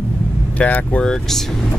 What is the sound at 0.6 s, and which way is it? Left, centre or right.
Speech, centre.